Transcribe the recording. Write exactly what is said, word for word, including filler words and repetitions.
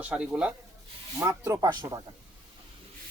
শাড়িগুলা মাত্র পাঁচশো টাকা।